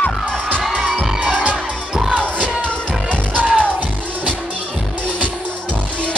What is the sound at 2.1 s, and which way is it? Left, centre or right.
Music, left.